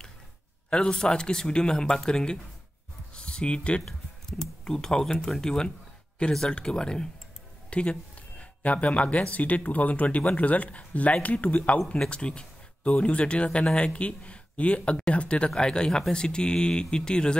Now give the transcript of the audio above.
Hello दोस्तों, आज की इस वीडियो में हम बात करेंगे CTET 2021 के रिजल्ट के बारे में। ठीक है, यहाँ पे हम आ गए CTET 2021 result likely to be out next week। तो न्यूज़ 18 का कहना है कि ये अगले हफ्ते तक आएगा। यहाँ पे CTET result।